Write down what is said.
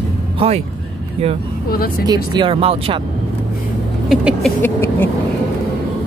Hoy. Yeah. Well, that's Keep your mouth shut.